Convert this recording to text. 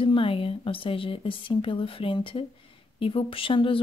De meia, ou seja, assim pela frente, e vou puxando as